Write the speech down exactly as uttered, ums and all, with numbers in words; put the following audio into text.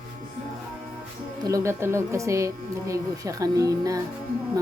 Tulog na tulog kasi naligo siya kanina.